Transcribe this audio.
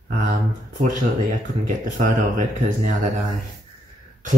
Fortunately, I couldn't get the photo of it because now that I